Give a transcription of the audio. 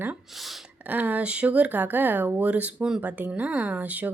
சுகருக்காக ஒரு ஸ்பூன் பார்த்திங்கன்னா சுகர்.